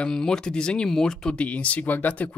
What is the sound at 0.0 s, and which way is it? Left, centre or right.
Speech, centre.